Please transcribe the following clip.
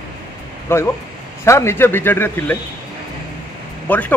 ରହିବ। ସାର୍ ନିଜେ ବିଜେଡ଼ିରେ ଥିଲେ, ବରିଷ୍ଠ।